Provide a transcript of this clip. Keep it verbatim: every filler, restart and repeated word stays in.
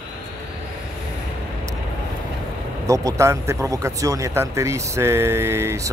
Dopo tante provocazioni e tante risse, il